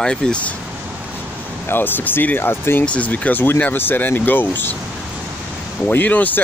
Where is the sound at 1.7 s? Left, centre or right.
Left.